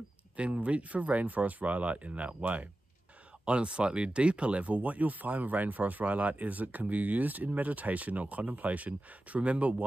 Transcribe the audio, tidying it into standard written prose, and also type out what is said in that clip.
Then reach for Rainforest Rhyolite in that way. On a slightly deeper level, what you'll find with Rainforest Rhyolite is it can be used in meditation or contemplation to remember